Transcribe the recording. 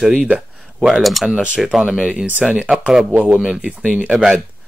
شريدة، واعلم أن الشيطان من الإنسان أقرب وهو من الاثنين أبعد.